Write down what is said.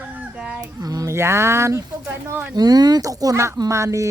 Malunggay. Yan. Hindi po ganon. Tukuna mani.